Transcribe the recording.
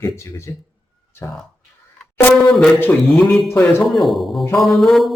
겠지, 그지? 자, 현우는 매초 2m의 속력으로, 그럼 현우는